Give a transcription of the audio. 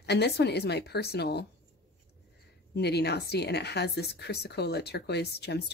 And this one is my personal Nitty Nasty, and it has this chrysocolla turquoise gemstone